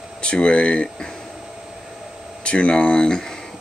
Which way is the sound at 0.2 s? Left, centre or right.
Centre.